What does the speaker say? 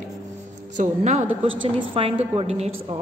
So now the question is, find the coordinates.